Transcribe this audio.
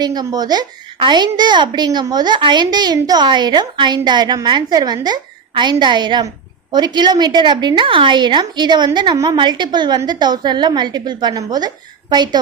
அப்படிங்கும்போது 5 அப்படிங்கும்போது 5 into 1000 5000. Answer வந்து 5000. ஒரு கிலோமீட்டர் அப்படின்னா 1000. இதை வந்து நம்ம மல்டிபிள் வந்து 1000ல மல்டிபிள் பண்ணும்போது 5000.